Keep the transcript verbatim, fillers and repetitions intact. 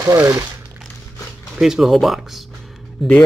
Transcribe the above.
Card pays for the whole box.